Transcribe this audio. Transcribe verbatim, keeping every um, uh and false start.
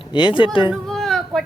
ఏం చెట్టు? నువ్వు.